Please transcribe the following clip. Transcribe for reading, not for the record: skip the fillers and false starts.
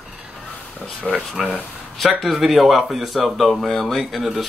That's facts, man. Check this video out for yourself, though, man. Link in the description.